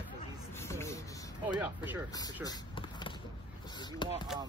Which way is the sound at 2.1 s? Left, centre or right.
Centre.